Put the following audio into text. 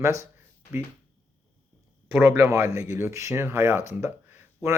Bir problem haline geliyor kişinin hayatında. Buna